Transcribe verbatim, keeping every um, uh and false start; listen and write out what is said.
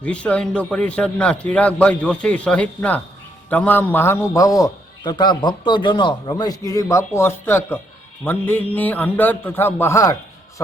વિશ્વ હિન્દુ પરિષદના ચિરાગભાઈ જોશી સહિતના તમામ મહાનુભાવો તથા ભક્તોજનો રમેશગીરી બાપુ હસ્તક મંદિરની અંદર તથા બહાર.